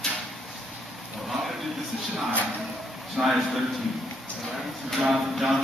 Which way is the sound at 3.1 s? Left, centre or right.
Centre.